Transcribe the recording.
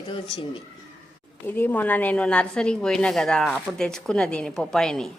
వచ్చింది. ఇది మొన్న నేను నర్సరీకి పోయినా కదా, అప్పుడు తెచ్చుకున్న దీన్ని పొప్పాయిని.